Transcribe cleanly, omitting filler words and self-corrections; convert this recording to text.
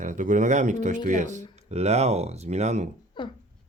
Teraz do góry nogami ktoś tu Milan. Jest. Leo z Milanu.